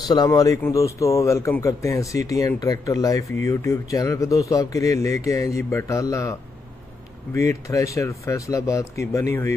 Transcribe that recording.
अस्सलाम वालेकुम दोस्तों, welcome करते हैं CTN tractor life YouTube channel पे। दोस्तों आपके लिए लेके आए जी बटाला वीट थ्रेशर फैसलाबाद की बनी हुई।